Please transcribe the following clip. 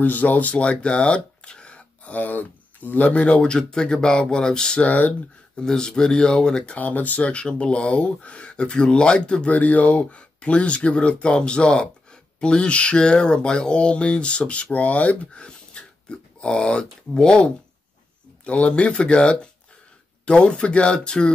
Results like that. Let me know what you think about what I've said in this video in the comment section below. If you like the video, please give it a thumbs up. Please share and by all means subscribe. Whoa, don't let me forget. Don't forget to